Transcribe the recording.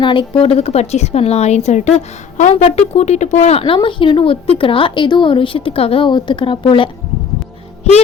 நாளைக்கு போகிறதுக்கு பர்ச்சேஸ் பண்ணலாம் அப்படின்னு சொல்லிட்டு அவன் பட்டு கூட்டிகிட்டு போகிறான். நம்ம ஹீரோன்னு ஒத்துக்கிறா. ஏதோ ஒரு விஷயத்துக்காக தான் ஒத்துக்கிறா போல்.